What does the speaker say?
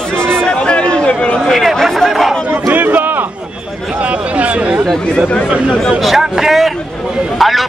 Jean-Pierre.